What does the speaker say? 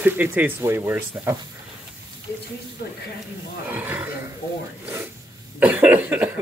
It tastes way worse now. It tasted like crappy water and orange.